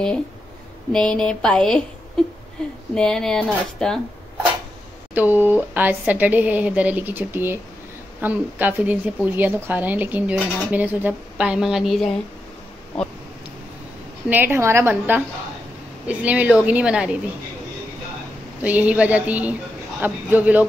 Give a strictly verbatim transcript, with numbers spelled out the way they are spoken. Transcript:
नए नए पाए, नया नया नाश्ता। तो आज सैटरडे है, हैदर अली की छुट्टी है। हम काफ़ी दिन से पूरियाँ तो खा रहे हैं, लेकिन जो है ना मैंने सोचा पाए मंगा लिए जाएँ और नेट हमारा बनता, इसलिए मैं व्लॉग ही नहीं बना रही थी, तो यही वजह थी। अब जो व्लॉग।